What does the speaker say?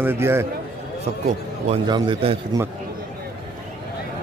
ने दिया है सबको, वो अंजाम देते हैं खिदमत।